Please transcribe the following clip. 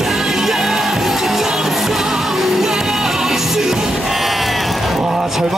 와, 잘.